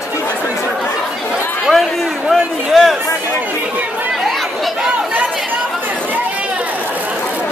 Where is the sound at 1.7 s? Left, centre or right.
Centre.